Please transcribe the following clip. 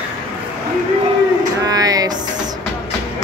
Nice.